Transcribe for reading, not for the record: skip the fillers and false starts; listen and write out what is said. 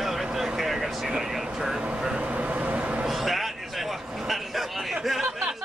Right there. Okay, I gotta see that. You gotta turn. That is funny. That is funny.